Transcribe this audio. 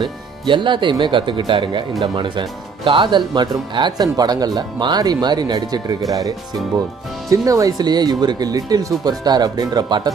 எல்லாத்தையுமே கத்துக்கிட்டாருங்க இந்த மனுஷன். காதல் மற்றும் ஆக்ஷன் படங்கள்ல மாறி மாறி நடிச்சிட்டு இருக்கிறாரு சிம்பு. சின்ன வயசுலயே இவருக்கு little super star அப்படின்ற பட்டத்தை.